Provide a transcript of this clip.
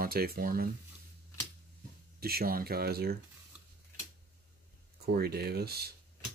D'Onta Foreman, DeShone Kizer, Corey Davis.